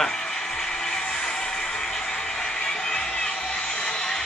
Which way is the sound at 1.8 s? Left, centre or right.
Centre.